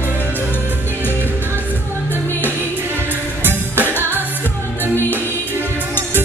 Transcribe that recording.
Ascoltami, ascoltami.